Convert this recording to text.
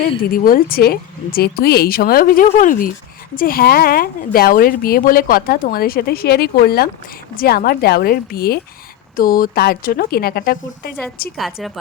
দিদি বলছে যে তুই এই সময়ও ভিডিও করবি? যে হ্যাঁ, দেওরের বিয়ে বলে কথা, তোমাদের সাথে শেয়ারই করলাম যে আমার দেওরের বিয়ে, তো তার জন্য কেনাকাটা করতে যাচ্ছি কাঁচরাপাড়া।